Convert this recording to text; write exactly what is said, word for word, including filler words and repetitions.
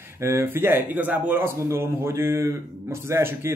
Figyelj, igazából azt gondolom, hogy most az első két